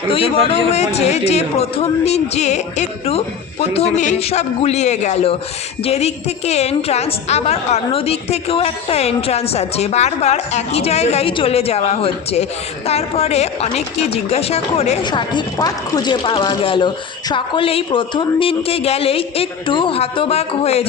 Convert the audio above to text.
এতই বড় হয়েছে যে প্রথম দিন যে একটু প্রথমেই সব গুলিয়ে গেল। যেদিক থেকে এন্ট্রান্স, আবার অন্য দিক থেকেও একটা এন্ট্রান্স আছে, বারবার একই জায়গায় চলে যাওয়া হচ্ছে। তারপরে অনেককে জিজ্ঞাসা করে সঠিক পথ খুঁজে পাওয়া গেল। সকলেই প্রথম দিনকে গেলেই একটু হতবাক হয়ে।